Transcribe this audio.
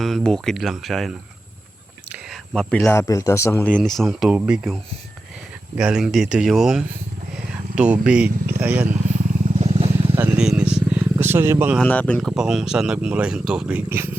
Bukid lang siya, yun. Mapilapil, tas ang linis ng tubig, oh. Galing dito yung tubig. Ayan. Ang linis. Gusto niyo bang hanapin ko pa kung saan nagmula yung tubig?